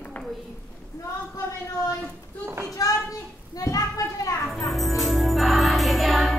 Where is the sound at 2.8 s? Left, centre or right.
Left.